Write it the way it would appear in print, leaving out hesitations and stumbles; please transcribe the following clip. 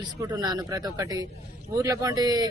తెలుసుకుంటున్నాను ప్రతి ఒక్కటి. ఊర్ల పొంటి.